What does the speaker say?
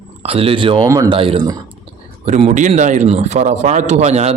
അതിലൊരു രോമുണ്ടായിരുന്നു, ഒരു മുടിയുണ്ടായിരുന്നു. ഫറഫഅതുഹ, ഞാൻ.